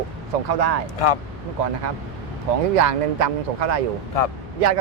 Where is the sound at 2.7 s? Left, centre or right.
Right.